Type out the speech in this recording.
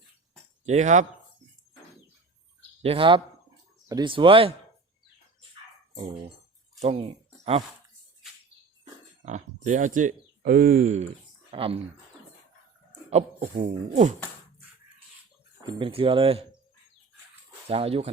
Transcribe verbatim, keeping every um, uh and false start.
เจ๊ครับ เจ๊ครับสวัสดีสวย โอ้ต้องเอา อ่ะเจ๊เอาเจ๊เอออ่ำ อ๊บโอ้โห กินเป็นเครือเลย ช้างอายุ